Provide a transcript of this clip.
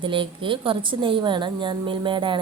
ഇതിലേക്ക് കുറച്ച് നെയ്യ് വേണം. ഞാൻ മിൽമേഡാണ്.